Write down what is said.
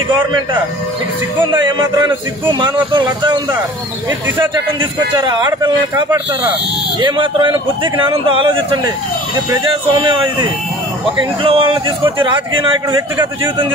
Government మీకు సిగ్గుందా? ఏమాత్రమైన సిగ్గు, మానవత్వం, లజ్జ ఉందా? మీరు దిశ చట్టం తీసుకొచ్చారా? ఆడపిల్లల్ని కాపాడతారా? ఏమాత్రమైన బుద్ధి జ్ఞానంతో ఆలోచించండి. ఇది ప్రజాస్వామ్యం. ఇది ఒక ఇంట్లో వాళ్ళని తీసుకొచ్చి రాజకీయ నాయకుడు వ్యక్తిగత జీవితం.